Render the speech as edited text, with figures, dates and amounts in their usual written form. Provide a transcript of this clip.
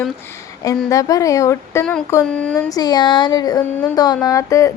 എന്താ പറയുക, ഒട്ടും നമുക്കൊന്നും ചെയ്യാനൊരു ഒന്നും തോന്നാത്ത.